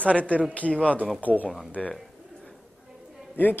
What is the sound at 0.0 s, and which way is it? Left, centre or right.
Speech, left.